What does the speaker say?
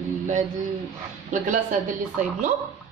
هاد ال glace هذا اللي صايبنا.